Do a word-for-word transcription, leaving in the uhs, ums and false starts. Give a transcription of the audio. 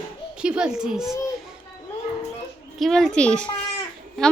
কি বলছিস? কি বলছিস?